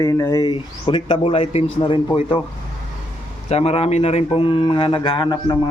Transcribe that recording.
Ay collectible items na rin po ito. Sa marami na rin pong mga naghahanap ng mga